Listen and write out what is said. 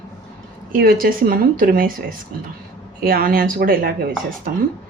ఇవి వచ్చేసి మనం తురిమేసి వేసుకుందాం. ఈ ఆనియన్స్ కూడా ఇలాగే వేసేస్తాము.